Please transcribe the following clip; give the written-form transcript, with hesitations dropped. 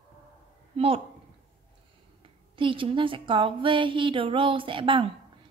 1. Thì chúng ta sẽ có V hydro sẽ bằng.